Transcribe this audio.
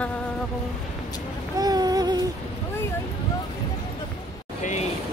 Hey! Okay.